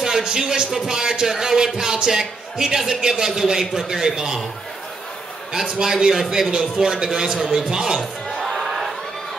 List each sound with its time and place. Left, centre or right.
0.0 s a man's voice: centre
5.7 s a man's voice: centre
6.8 s a man's voice: centre
8.4 s crowd: centre